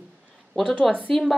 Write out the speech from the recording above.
Watoto wa simba.